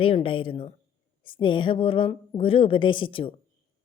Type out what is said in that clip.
ഉണ്ടായിരുന്നു. സ്നേഹപൂർവം ഗുരു ഉപദേശിച്ചു.